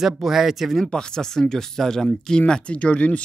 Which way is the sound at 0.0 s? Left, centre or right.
Centre.